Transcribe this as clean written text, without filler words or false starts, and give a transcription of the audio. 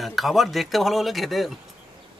খাবার দেখতে ভালো হলে খেতে।